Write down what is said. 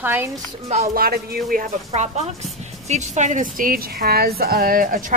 Behind a lot of you, we have a prop box. So each side of the stage has a